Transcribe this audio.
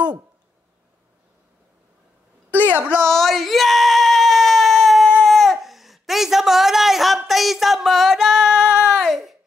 ก เรียบร้อย เย้ ตีเสมอได้ครับตีเสมอได้